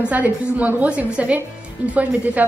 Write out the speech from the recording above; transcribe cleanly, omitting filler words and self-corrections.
Comme ça, des plus ou moins grosses. Et vous savez, une fois je m'étais fait